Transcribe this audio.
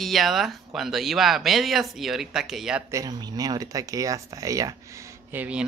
Maquillada cuando iba a medias y ahorita que ya terminé, ahorita que ya hasta ella bien.